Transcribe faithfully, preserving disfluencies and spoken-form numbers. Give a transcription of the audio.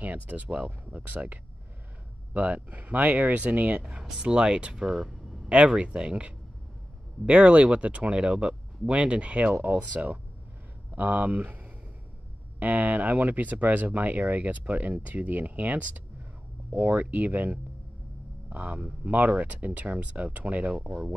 Enhanced as well, looks like. But my area's in the slight for everything. Barely with the tornado, but wind and hail also. Um, and I wouldn't be surprised if my area gets put into the enhanced or even um, moderate in terms of tornado or wind.